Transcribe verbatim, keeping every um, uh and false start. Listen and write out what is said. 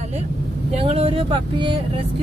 ഞങ്ങളൊരു പപ്പിയെ റെസ്ക്യൂ.